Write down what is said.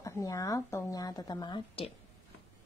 အမြောက် 3.1။